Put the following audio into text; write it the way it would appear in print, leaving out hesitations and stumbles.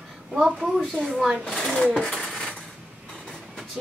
我不喜欢吃。